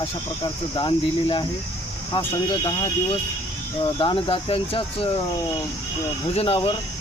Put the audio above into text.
अशा प्रकारचं दान दिलेलं आहे. हा संघ 10 दिवस दानदात्यांच्याच भोजनावर.